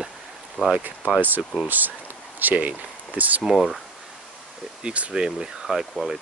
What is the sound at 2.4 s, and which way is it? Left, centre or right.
Speech, right.